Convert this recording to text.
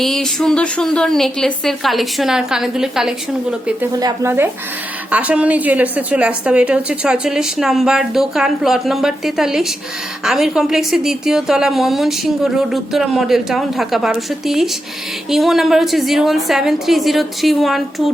এই সুন্দর সুন্দর নেকলেসের কালেকশন আর কানের দুলের কালেকশনগুলো পেতে হলে আপনাদের আশামণি জুয়েলার্সে চলে আসতে হবে। এটা হচ্ছে 46 নাম্বার দোকান, প্লট নাম্বার 43, আমির কমপ্লেক্সের দ্বিতীয় তলা, Mymensingh road, Uttara model town, Dhaka 1230। Imo number হচ্ছে 0173031 2।